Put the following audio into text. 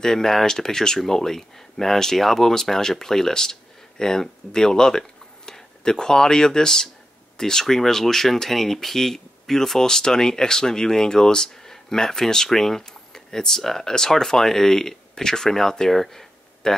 Then manage the pictures remotely, manage the albums, manage a playlist, and they'll love it. The quality of this, the screen resolution, 1080p, beautiful, stunning, excellent viewing angles, matte finish screen. It's hard to find a picture frame out there that